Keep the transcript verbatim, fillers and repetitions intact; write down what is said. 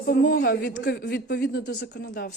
Допомога відко- відповідно до законодавства.